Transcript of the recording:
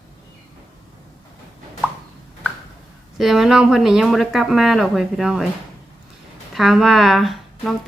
แสดงว่าน้องเพิ่นนี่ยังบ่ได้กลับมาดอกเว้ยพี่น้องเอ้ย ถามว่าน้อง